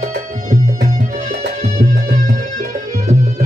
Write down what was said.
(no speech)